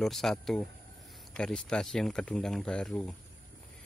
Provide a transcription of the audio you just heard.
1 dari stasiun Kedundang Baru.